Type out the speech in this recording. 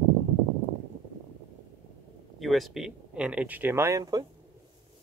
USB and HDMI input.